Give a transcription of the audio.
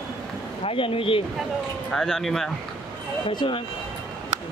Hi Janhvi ji. Hi Janhvi ma'am. कैसे ma'am?